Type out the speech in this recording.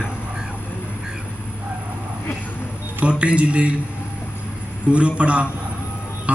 കോട്ടയം ജില്ലയിൽ കൂരോപ്പട.